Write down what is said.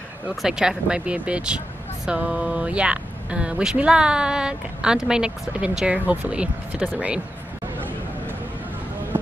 It looks like traffic might be a bitch. So yeah, wish me luck. On to my next adventure, hopefully, if it doesn't rain.